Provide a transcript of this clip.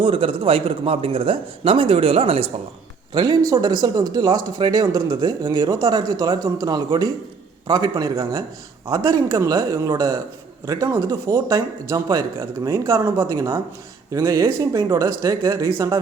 இருக்கிறதுக்கு வாய்ப்பு இருக்குமா அப்படிங்கிறத நம்ம இந்த வீடியோவில் அனலைஸ் பண்ணலாம். ரிலையன்ஸோட ரிசல்ட் வந்துட்டு லாஸ்ட் ஃப்ரைடே வந்திருந்தது. இவங்க 26,994 கோடி ப்ராஃபிட் பண்ணியிருக்காங்க. அதர் இன்கமில் இவங்களோட ரிட்டர்ன் வந்துட்டு 4 டைம் ஜம்ப் ஆயிருக்கு. அதுக்கு மெயின் காரணம் பார்த்தீங்கன்னா, இவங்க ஏசியன் பெயிண்டோட ஸ்டேக்கை ரீசெண்டாக